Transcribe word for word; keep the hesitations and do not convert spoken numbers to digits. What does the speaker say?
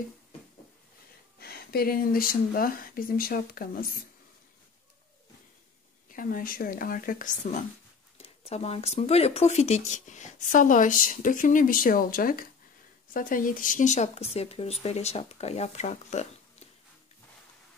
Berenin dışında bizim şapkamız. Hemen şöyle arka kısmı, taban kısmı böyle pofidik, salaş, dökümlü bir şey olacak. Zaten yetişkin şapkası yapıyoruz. Bere şapka, yapraklı.